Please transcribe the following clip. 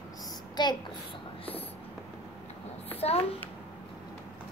Stegosaurus. Awesome.